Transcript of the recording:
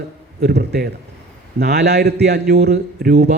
ഒരു പ്രത്യേകത. 4500 രൂപ.